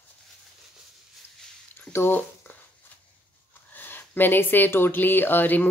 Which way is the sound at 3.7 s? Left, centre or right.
Left.